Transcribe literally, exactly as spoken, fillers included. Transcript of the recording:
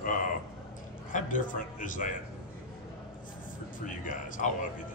Uh, how different is that for, for you guys? I love you.